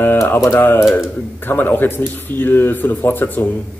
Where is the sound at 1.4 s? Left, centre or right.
Left.